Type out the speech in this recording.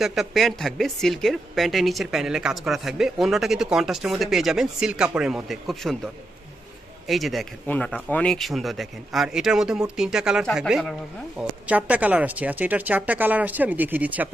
একটা প্যান্ট থাকবে সিল্কের, প্যান্টের নিচের প্যানেলে কাজ করা থাকবে। ওড়নাটা কিন্তু কন্ট্রাস্টের মধ্যে পেয়ে যাবেন সিল্ক কাপড়ের মধ্যে, খুব সুন্দর। এই যে দেখেন ওড়নাটা অনেক সুন্দর দেখেন। আর এটার মধ্যে মোট তিনটা কালার থাকবে। ও, চারটা কালার আসছে। আচ্ছা, এটার চারটা কালার আসছে, আমি দেখিয়ে দিচ্ছি।